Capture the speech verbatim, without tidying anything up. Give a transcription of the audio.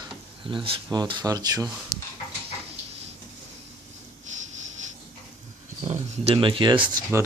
Teraz po otwarciu. No, dymek jest, bardzo.